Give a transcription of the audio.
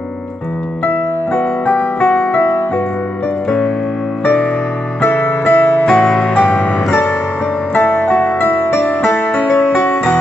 (no speech)